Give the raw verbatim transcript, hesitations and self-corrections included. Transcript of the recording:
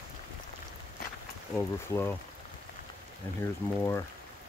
Overflow. And here's more.